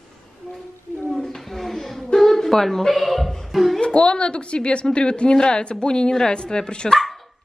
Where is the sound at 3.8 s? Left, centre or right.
Left.